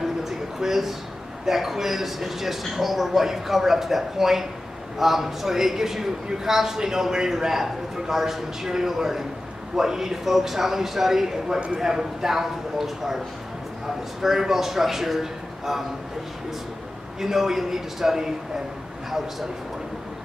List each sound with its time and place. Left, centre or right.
0.0 s a sound: centre
1.4 s a man's voice: centre
14.2 s a man's voice: centre
17.2 s a man's voice: centre